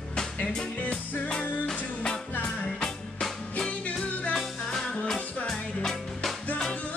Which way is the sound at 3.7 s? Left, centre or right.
Left.